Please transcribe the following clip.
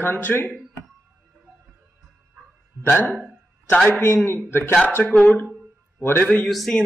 Country, then type in the captcha code, whatever you see in.